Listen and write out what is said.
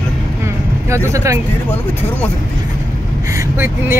और दूसरा तरंग तेरे बालों को थ्योरम हो सकती है। कोई इतनी।